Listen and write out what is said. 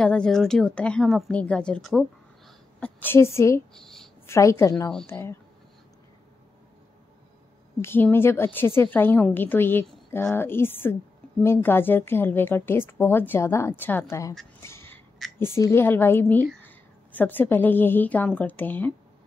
ज़्यादा ज़रूरी होता है हम अपनी गाजर को अच्छे से फ्राई करना होता है। घी में जब अच्छे से फ्राई होंगी तो ये इस में गाजर के हलवे का टेस्ट बहुत ज़्यादा अच्छा आता है। इसीलिए हलवाई भी सबसे पहले यही काम करते हैं।